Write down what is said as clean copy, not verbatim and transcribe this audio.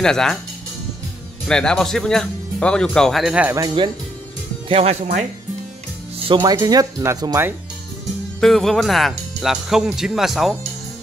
Là giá. Cái này đã bao ship nhá. Các bác có nhu cầu hãy liên hệ với anh Nguyễn theo hai số máy. Số máy thứ nhất là số máy tư vấn hàng là 0936.